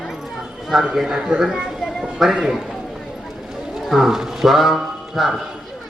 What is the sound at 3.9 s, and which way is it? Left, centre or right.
A man's voice, centre.